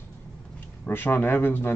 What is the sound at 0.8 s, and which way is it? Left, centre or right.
Speech, left.